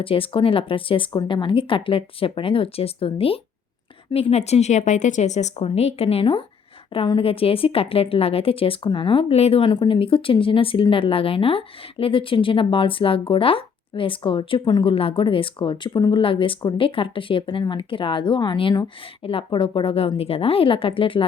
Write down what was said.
చేసుకొని ఇలా ప్రెస్ చేసుకుంటే మనకి కట్లెట్ షేప్ అనేది వచ్చేస్తుంది. మీకు నచ్చిన షేప్ అయితే చేసేసుకోండి. ఇక్కడ నేను రౌండ్గా చేసి కట్లెట్ లాగా అయితే చేసుకున్నాను. లేదు అనుకుంటే మీకు చిన్న చిన్న సిలిండర్ లాగైనా, లేదు చిన్న చిన్న బాల్స్ లాగా కూడా వేసుకోవచ్చు, పునుగుల్లాగా కూడా వేసుకోవచ్చు. పునుగుల్లాగా వేసుకుంటే కరెక్ట్ షేప్ అనేది మనకి రాదు. ఆనియన్ ఇలా పొడవు పొడవుగా ఉంది కదా, ఇలా కట్లెట్ లాగా.